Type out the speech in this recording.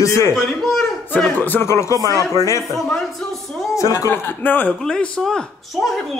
E você? Eu tô indo embora. Você não colocou mais uma corneta? Você não mais no seu som. Você não colocou? Não, eu regulei só. Só regulou.